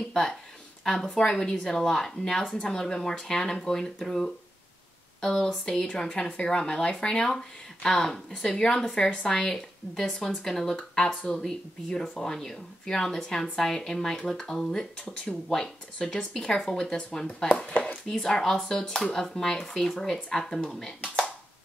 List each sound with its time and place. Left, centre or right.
1.1 s speech: centre
18.0 s speech: centre